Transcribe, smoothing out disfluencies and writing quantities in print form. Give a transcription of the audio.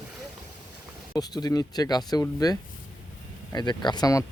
প্রস্তুতি নিচ্ছে, গাছে উঠবে। এই যে কাঁচা।